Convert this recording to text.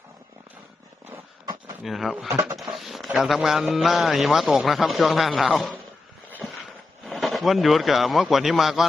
นี่ครับ การทำงานหน้าหิมะตกนะครับ ช่วงหน้าหนาว วันหยุดกับมากวนหิมะก่อน